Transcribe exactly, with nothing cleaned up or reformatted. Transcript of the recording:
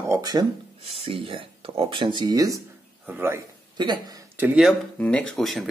Option C है, तो option C is right. ठीक है, चलिए अब नेक्स्ट क्वेश्चन।